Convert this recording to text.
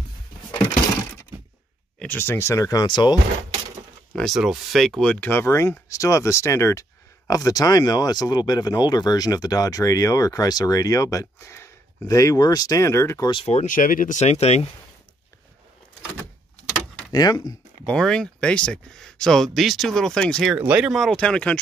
Interesting center console. Nice little fake wood covering. Still have the standard of the time, though. That's a little bit of an older version of the Dodge radio or Chrysler radio, but they were standard. Of course, Ford and Chevy did the same thing. Yep, boring, basic. So these two little things here, later model Town and Country.